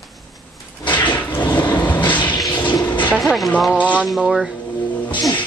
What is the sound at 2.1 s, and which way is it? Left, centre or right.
Toilet flush, left.